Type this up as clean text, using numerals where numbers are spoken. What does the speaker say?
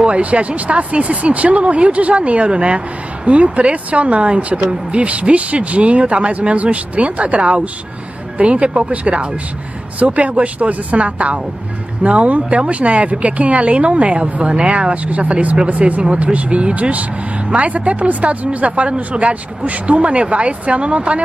Hoje a gente tá assim, se sentindo no Rio de Janeiro, né? Impressionante. Eu tô vestidinho, tá mais ou menos uns 30 graus, 30 e poucos graus. Super gostoso esse Natal. Não temos neve, porque aqui em LA não neva, né? Eu acho que eu já falei isso pra vocês em outros vídeos. Mas até pelos Estados Unidos afora, nos lugares que costuma nevar, esse ano não tá nevando.